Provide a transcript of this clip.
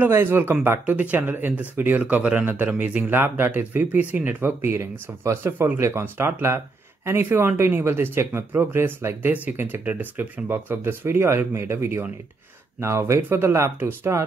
Hello guys, welcome back to the channel. In this video, we'll cover another amazing lab, that is VPC network peering. So first of all, click on start lab, and if you want to enable this check my progress like this, you can check the description box of this video. I have made a video on it. Now wait for the lab to start.